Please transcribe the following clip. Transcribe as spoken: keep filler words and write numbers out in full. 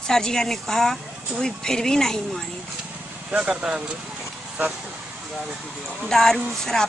Sir जी ने कहा तो वो फिर भी नहीं माने। क्या करता है वो सर? दारू शराब।